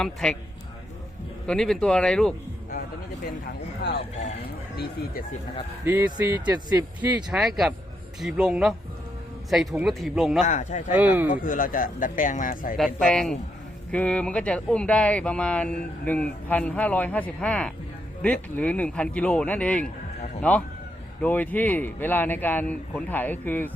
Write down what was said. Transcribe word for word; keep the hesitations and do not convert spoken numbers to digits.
แท็กตัวนี้เป็นตัวอะไรลูก อ่าตัวนี้จะเป็นถังอุ้มข้าวของ ดี ซี เจ็ดสิบ นะครับ ดี ซี เจ็ดสิบ ที่ใช้กับถีบลงเนาะใส่ถุงแล้วถีบลงเนาะ อ่าใช่ใช่ครับ เออ ก็คือเราจะดัดแปลงมาใส่ ดัดแปลง คือมันก็จะอุ้มได้ประมาณ พันห้าร้อยห้าสิบห้า ลิตร หรือ พัน กิโลนั่นเอง ครับผม เนาะโดยที่เวลาในการขนถ่ายก็คือ